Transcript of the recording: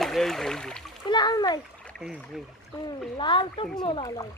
লাল নাই। লাল তো পুরো লাল।